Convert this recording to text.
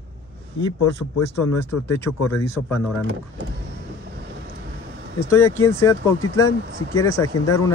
Y por supuesto nuestro techo corredizo panorámico. Estoy aquí en SEAT Cuautitlán. Si quieres agendar una